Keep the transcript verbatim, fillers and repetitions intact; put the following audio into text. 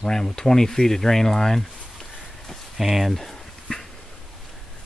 Ran with twenty feet of drain line, and